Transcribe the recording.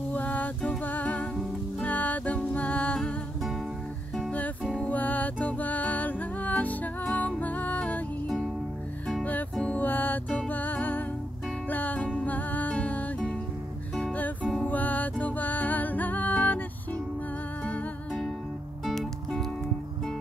רפואה טובה לאדמה, רפואה טובה לשמיים, רפואה טובה למים, רפואה טובה לנשימה.